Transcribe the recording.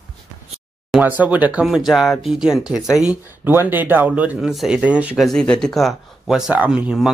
Wa saboda kan mu ja bidiyon ta tsayi, duk wanda ya download ɗinsa idan ya shiga zai ga duka wasu a muhimman.